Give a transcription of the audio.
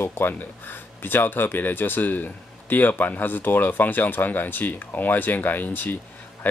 关的。比较特别的就是第二版它是多了方向传感器、红外线感应器，还